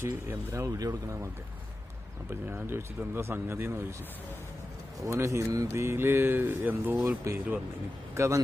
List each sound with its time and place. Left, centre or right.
0.0 s speech: right
0.8 s speech: right
2.3 s speech: right
5.0 s speech: right
7.3 s a man's voice: right